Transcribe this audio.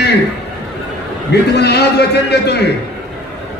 मी तुम्हाला आज वचन देतोय.